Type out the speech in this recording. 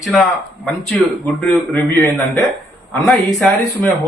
ఇచ్చిన మంచి good review ఏంటంటే, అన్న ఈ శారీస్ మేము.